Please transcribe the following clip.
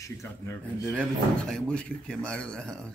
She got nervous. And the Rebbe Chaya Mushka came out of the house.